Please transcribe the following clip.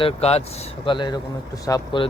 কাজ সকালে এরকম একটু সাফ করে।